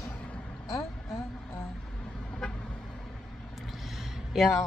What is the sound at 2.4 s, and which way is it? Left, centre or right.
Vehicle, centre.